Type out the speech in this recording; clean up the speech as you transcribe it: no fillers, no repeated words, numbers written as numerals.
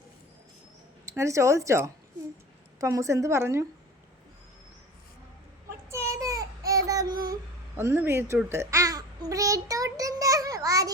എന്നിട്ട് ചോദിച്ചോ? അപ്പം അമ്മൂസ് എന്ത് പറഞ്ഞു? ഒന്ന് ബീറ്റ്റൂട്ട്. ആ, ബീറ്റ്റൂട്ടിന്റെ.